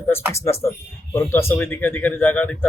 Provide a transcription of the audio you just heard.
तास फिक्स नसतात, परंतु असं वैद्यकीय अधिकारी जागा रिक्त.